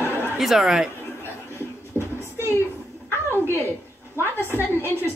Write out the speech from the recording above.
He's alright. Steve, I don't get it. Why the sudden interest?